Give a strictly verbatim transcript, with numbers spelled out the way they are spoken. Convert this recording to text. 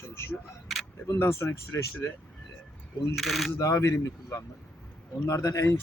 Çalışıyor. Ve bundan sonraki süreçte de oyuncularımızı daha verimli kullanmak, onlardan en